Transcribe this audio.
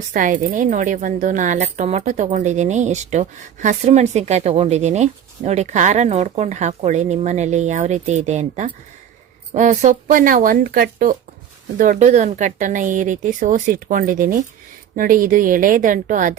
ಇದ್ದೀನಿ ನೋಡಿ, ಒಂದು 4 ಟೊಮೊಟೊ ತೊಗೊಂಡಿದ್ದೀನಿ, ಇಷ್ಟು ಹಸಿರು ಮೆಣಸಿನ್ಕಾಯಿ ತೊಗೊಂಡಿದ್ದೀನಿ. ನೋಡಿ, ಖಾರ ನೋಡ್ಕೊಂಡು ಹಾಕ್ಕೊಳ್ಳಿ ನಿಮ್ಮನೇಲಿ ಯಾವ ರೀತಿ ಇದೆ ಅಂತ. ಸೊಪ್ಪನ್ನು ಒಂದು ಕಟ್ಟು, ದೊಡ್ಡದು ಒಂದು ಕಟ್ಟನ್ನು ಈ ರೀತಿ ಸೋಸಿ ಇಟ್ಕೊಂಡಿದ್ದೀನಿ. ನೋಡಿ, ಇದು ಎಳೆ ದಂಟು.